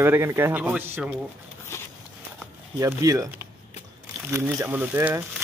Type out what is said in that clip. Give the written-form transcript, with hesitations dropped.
Ia bill. Bill-ni ja·manode.